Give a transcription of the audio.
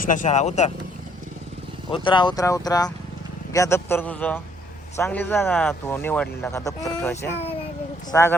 शाळा उतर, उतरा उतरा उतरा. घ्या दप्तर तुझं. चांगली जागा तू निवडलेला का दप्तर ठेवायचे. सागर.